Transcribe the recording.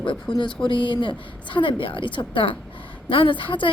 부는 소리는 산에 메아리쳤다. 나는 사자.